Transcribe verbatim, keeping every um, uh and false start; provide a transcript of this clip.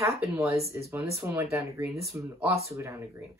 What happened was, is when this one went down to green, this one would also go down to green.